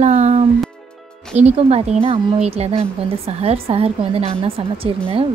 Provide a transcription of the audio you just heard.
இன்றைக்கும் பார்த்தீங்கன்னா அம்மா வீட்டில் தான் நமக்கு வந்து சஹருக்கு வந்து நான் தான் சமைச்சிருந்தேன்.